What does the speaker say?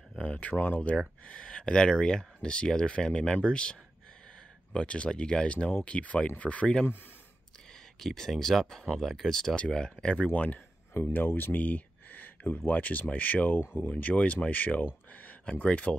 Toronto there, that area, to see other family members. But just let you guys know, keep fighting for freedom, keep things up, all that good stuff. To everyone who knows me, who watches my show, who enjoys my show, I'm grateful.